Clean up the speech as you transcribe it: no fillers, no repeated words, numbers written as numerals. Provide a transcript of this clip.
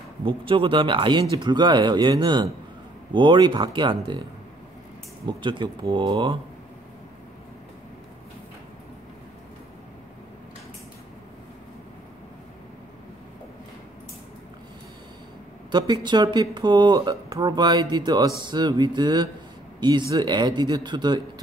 목적어 다음에 ing 불가해요. 얘는 worry 밖에 안 돼요. 목적격 보어. The picture people provided us with is added to